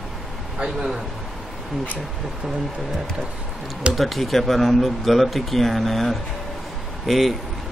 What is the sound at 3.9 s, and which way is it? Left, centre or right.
Speech, centre.